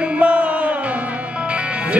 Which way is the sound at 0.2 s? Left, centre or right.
Right.